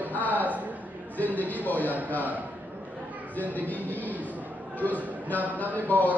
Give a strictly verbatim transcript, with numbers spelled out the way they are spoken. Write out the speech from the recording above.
هست زندگی باید کرد. زندگی نیست جز نم نم باران.